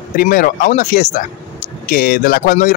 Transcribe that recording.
Primero, a una fiesta de la cual no hay